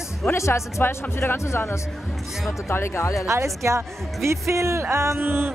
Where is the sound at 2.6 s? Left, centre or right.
Left.